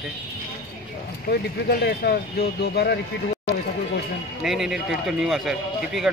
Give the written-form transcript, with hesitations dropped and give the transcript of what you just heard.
कोई डिफिकल्ट ऐसा जो दोबारा रिपीट हुआ, ऐसा कोई क्वेश्चन? नहीं, रिपीट तो नहीं हुआ सर, डिफिकल्ट।